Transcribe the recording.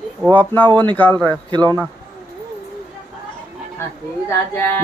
वो अपना वो निकाल रहा है खिलौना। राजा।